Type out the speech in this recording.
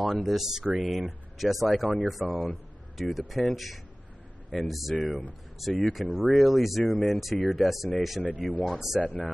On this screen, just like on your phone, do the pinch and zoom. So you can really zoom into your destination that you want set now.